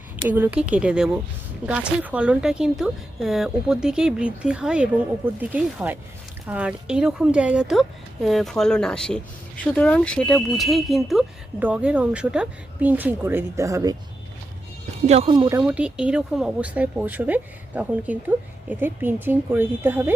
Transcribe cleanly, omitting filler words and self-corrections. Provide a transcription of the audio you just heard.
এগুলোকে কেটে দেব। গাছের ফলনটা কিন্তু উপর দিকেই বৃদ্ধি হয় এবং উপর দিকেই হয়, আর এইরকম জায়গাতেও ফলন আসে। সুতরাং সেটা বুঝেই কিন্তু ডগের অংশটা পিঞ্চিং করে দিতে হবে। যখন মোটামুটি এইরকম অবস্থায় পৌঁছবে তখন কিন্তু এতে পিঞ্চিং করে দিতে হবে।